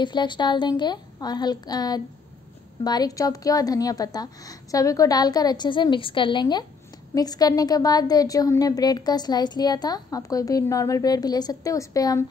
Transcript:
Flex डाल देंगे और हल्का बारीक चॉप किया और धनिया पत्ता, सभी को डालकर अच्छे से मिक्स कर लेंगे। मिक्स करने के बाद जो हमने ब्रेड का स्लाइस लिया था, आप कोई भी नॉर्मल ब्रेड भी ले सकते हैं, उस पर हम।